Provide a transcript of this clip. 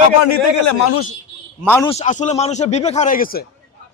খাবার নিতে গেলে মানুষ আসলে মানুষের বিবেক হারিয়ে গেছে।